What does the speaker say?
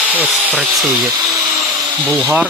Ось працює болгар.